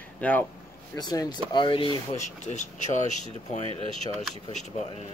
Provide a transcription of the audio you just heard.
Now, this thing's already is charged to the point it's charged. You push the button.